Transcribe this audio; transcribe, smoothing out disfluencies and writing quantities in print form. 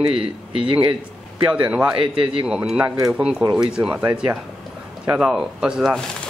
已经越标点的话越接近我们那个风口的位置嘛，再加到23。